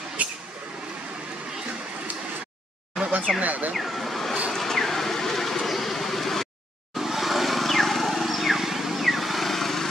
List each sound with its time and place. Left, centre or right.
0.2 s a sound: right
3.4 s speech: right
3.7 s vehicle: centre
7.0 s vehicle: centre